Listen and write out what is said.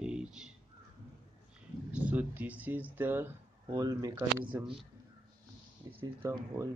H. So this is the whole mechanism. This is the whole.